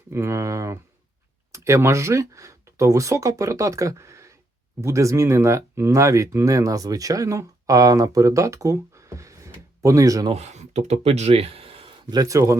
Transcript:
MHG, тобто висока передатка, буде змінена навіть не на звичайну, а на передатку понижену, тобто PG. Для цього